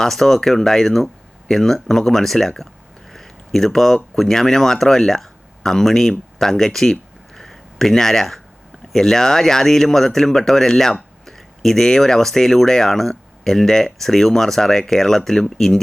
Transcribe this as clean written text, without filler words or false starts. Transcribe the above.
വാസ്തവമൊക്കെ ഉണ്ടായിരുന്നു എന്ന് നമുക്ക് മനസ്സിലാക്കാം. ഇതിപ്പോൾ കുഞ്ഞാമിനെ മാത്രമല്ല, അമ്മിണിയും തങ്കച്ചിയും പിന്നെ ആരാ, എല്ലാ ജാതിയിലും മതത്തിലും പെട്ടവരെല്ലാം ഇതേ ഒരവസ്ഥയിലൂടെയാണ് എന്റെ ശ്രീകുമാർ സാറെ കേരളത്തിലും ഇന്ത്യ.